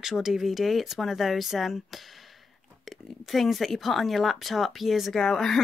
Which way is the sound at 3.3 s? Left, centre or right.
Centre.